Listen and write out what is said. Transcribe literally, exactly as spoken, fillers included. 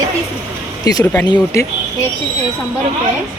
तीस रुपये. तीस रुपये. आणि ही ओटी? हे एकशे हे शंभर रुपये.